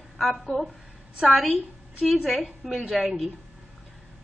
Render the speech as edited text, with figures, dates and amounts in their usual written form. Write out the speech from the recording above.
आपको सारी चीज़ें मिल जाएंगी।